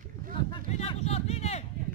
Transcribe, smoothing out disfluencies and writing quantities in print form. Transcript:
Bine, Agușor, bine!